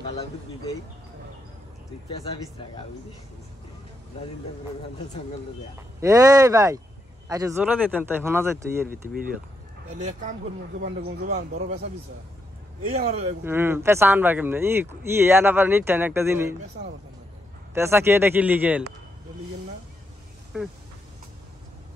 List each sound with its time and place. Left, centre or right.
5.9 s speech: centre
8.8 s speech: right
12.9 s speech: right
13.4 s speech: centre
17.7 s speech: centre